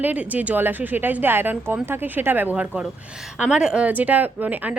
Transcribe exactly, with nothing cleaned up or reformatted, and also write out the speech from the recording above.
যে জল আসে সেটাই যদি আয়রন কম থাকে সেটা ব্যবহার করো। আমার যেটা মানে।